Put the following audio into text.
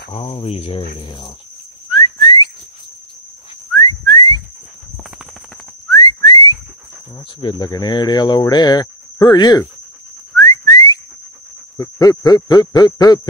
All these Airedales. That's a good looking Airedale over there. Who are you? Poop, poop, poop, poop, poop, poop.